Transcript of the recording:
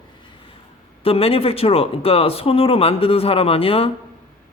The manufacturer, 그러니까 손으로 만드는 사람 아니야?